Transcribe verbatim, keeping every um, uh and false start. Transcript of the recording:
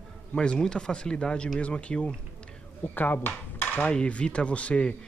mas muita facilidade mesmo aqui o, o cabo, tá? E evita você